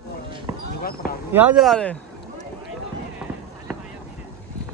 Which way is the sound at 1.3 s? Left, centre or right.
Centre.